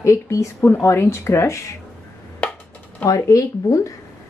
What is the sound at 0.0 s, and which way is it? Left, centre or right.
Speech, left.